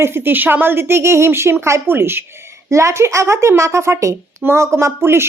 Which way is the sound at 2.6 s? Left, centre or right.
Right.